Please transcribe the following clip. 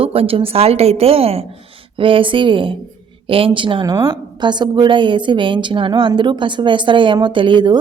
కొంచెం సాల్ట్ అయితే వేసి వేయించినాను. పసుపు కూడా వేసి వేయించినాను. అందరూ పసుపు వేస్తారో ఏమో తెలియదు.